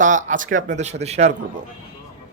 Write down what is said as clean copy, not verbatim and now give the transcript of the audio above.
তা আজকে আপনাদের সাথে শেয়ার করব।